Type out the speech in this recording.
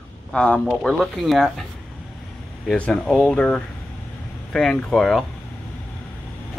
What we're looking at is an older fan coil.